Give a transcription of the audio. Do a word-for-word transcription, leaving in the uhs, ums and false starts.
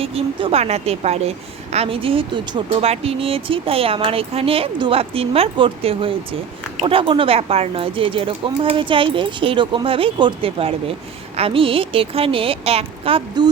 কিন্তু বানাতে পারে। আমি যেহেতু ছোটো বাটি নিয়েছি, তাই আমার এখানে দুবার তিনবার করতে হয়েছে। ওটা কোনো ব্যাপার নয়, যে যেরকমভাবে চাইবে সেই রকমভাবেই করতে পারবে। আমি এখানে এক কাপ দুধ।